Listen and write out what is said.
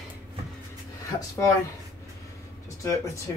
That's fine. Just do it with two